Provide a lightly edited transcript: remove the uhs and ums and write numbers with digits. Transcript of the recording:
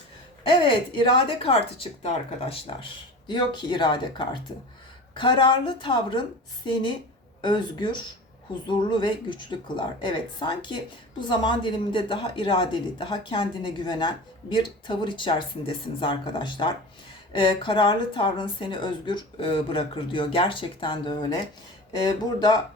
Evet, irade kartı çıktı arkadaşlar. Diyor ki irade kartı: Kararlı tavrın seni özgür, huzurlu ve güçlü kılar. Evet, sanki bu zaman diliminde daha iradeli, daha kendine güvenen bir tavır içerisindesiniz arkadaşlar. Kararlı tavrın seni özgür bırakır diyor. Gerçekten de öyle. Burada.